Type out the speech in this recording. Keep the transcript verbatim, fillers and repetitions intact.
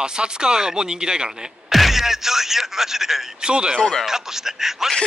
薩川も人気ないからね。いや、ちょっと、いや、マジで。そうだよ。そうだよ。カットして。マジで。